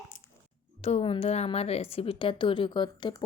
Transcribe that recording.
তো বন্ধুরা, আমার রেসিপিটা তৈরি করতে।